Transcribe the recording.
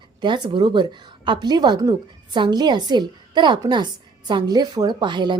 त्याचबरोबर आपली वागणूक चांगली असेल तर आपणास चांगले फळ पाहायला.